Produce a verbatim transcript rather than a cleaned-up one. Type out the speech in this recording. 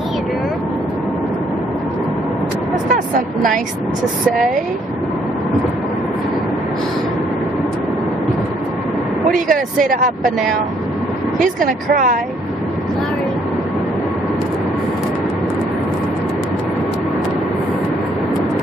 That's not something nice to say. What are you gonna say to Appa now? He's gonna cry. Sorry.